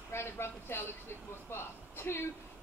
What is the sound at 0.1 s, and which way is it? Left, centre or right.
A woman's voice, left.